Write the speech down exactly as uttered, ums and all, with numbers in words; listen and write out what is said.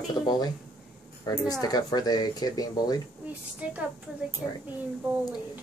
For the bully? Or do we stick up for the kid being bullied? We stick up for the kid Right. being bullied.